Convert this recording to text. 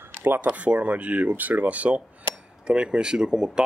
Plataforma de observação, também conhecida como